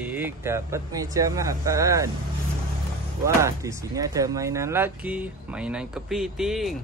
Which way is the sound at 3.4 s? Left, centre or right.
Centre.